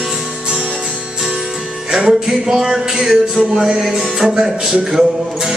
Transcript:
And we keep our kids away from Mexico.